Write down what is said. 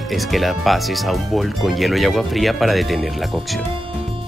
es que la pases a un bol con hielo y agua fría para detener la cocción.